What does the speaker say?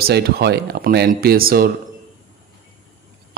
Website হয় আপোনাৰ NPSৰ।